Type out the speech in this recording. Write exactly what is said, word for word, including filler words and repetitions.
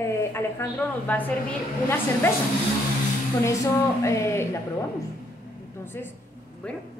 Eh, Alejandro nos va a servir una cerveza. Con eso eh, la probamos. Entonces, bueno.